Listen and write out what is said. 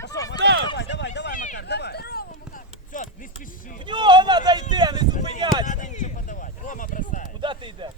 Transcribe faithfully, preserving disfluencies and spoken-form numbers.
Пошел, Макар, давай, давай, давай, Макар, давай. Все, не спеши. В нього треба йти, а не зупиняти. Не надо ничего подавать. Рома бросает. Куди ти йдеш?